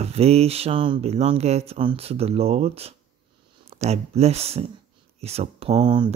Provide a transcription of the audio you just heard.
Salvation belongeth unto the Lord. Thy blessing is upon.